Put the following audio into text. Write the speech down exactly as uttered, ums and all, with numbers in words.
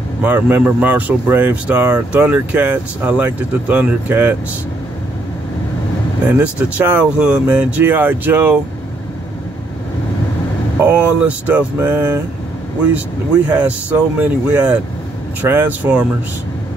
I remember Marshall BraveStarr, Thundercats. I liked it, the Thundercats. And it's the childhood, man. G I. Joe. All the stuff, man. We, we had so many. We had Transformers.